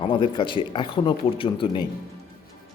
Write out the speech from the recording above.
আমাদের কাছে এখনও পর্যন্ত নেই।